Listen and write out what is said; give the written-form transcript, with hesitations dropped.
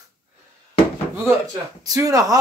We got 2.5.